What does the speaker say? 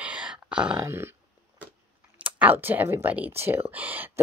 out to everybody too.